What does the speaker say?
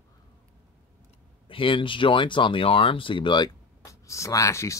Hinge joints on the arms, so you can be like slashy.